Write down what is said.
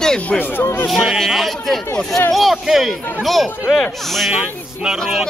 Вбили. Ми Спокій! Ну! Ми з народом.